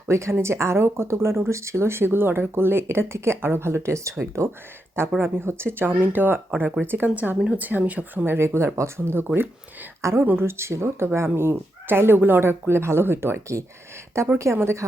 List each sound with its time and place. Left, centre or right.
0.1 s speech: right
5.2 s speech: right
7.1 s speech: right
8.4 s speech: right
9.1 s speech: right
10.0 s speech: right
10.2 s speech: right